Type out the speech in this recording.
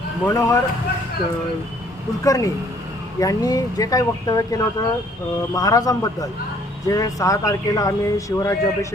मनोहर कुलकर्णी यांनी जे काही वक्तव्य केलं होतं महाराजांबद्दल, जे 6 तारखेला आम्ही शिवराज्याभिषेक.